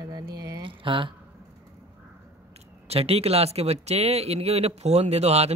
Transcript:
नहीं है। हाँ, छठी क्लास के बच्चे, इन्हें फोन दे दो हाथ।